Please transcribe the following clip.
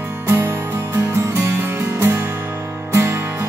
(no speech)